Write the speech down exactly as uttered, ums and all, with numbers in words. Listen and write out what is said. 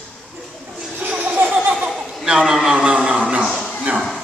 No, no, no, no, no, no, no.